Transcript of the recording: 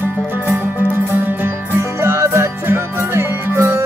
We are the true believers.